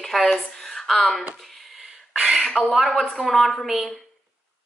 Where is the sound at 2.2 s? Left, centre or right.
Centre.